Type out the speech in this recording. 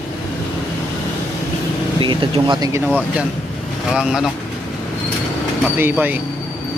Pitad yung ating ginawa dyan. Parang ano, matibay.